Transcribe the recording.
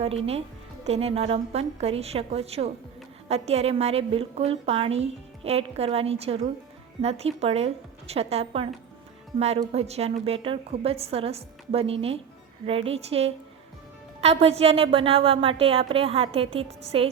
કરીને તેને નરમ પણ કરી શકો છો. અત્યારે મારે બિલકુલ પાણી એડ કરવાની જરૂર નથી પડેલ, છતાં પણ મારું ભજીયાનું બેટર ખૂબ જ સરસ બનીને રેડી છે. આ ભજીયાને બનાવવા માટે આપણે હાથેથી સહેજ.